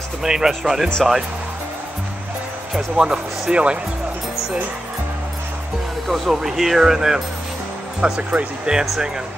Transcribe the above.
It's the main restaurant inside, which has a wonderful ceiling, you can see. And it goes over here, and they have lots of crazy dancing and